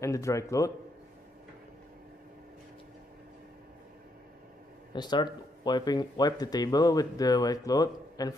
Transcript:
And the dry cloth. And start wipe the table with the wet cloth and.